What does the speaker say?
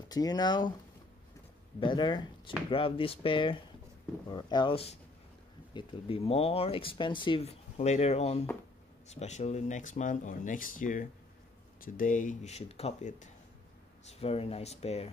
To you now, better to grab this pair, or else it will be more expensive later on, especially next month or next year. Today you should cop it. It's a very nice pair.